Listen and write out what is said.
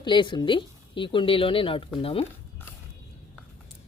Place ఉంది, ఈ కుండీలోనే నాటుకుందాము.